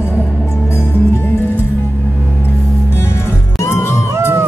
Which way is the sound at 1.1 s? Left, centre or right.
Left.